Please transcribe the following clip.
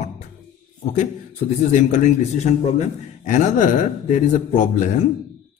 Okay, so this is M coloring decision problem. Another, there is a problem.